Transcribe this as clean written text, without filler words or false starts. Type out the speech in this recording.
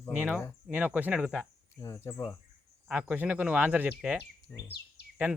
నేను ఒక క్వశ్చన్ అడుగుతా. చెప్పు. ఆ క్వశ్చన్కు నువ్వు ఆన్సర్ చెప్తే.